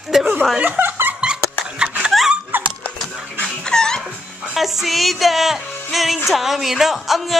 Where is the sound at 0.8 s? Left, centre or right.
Right.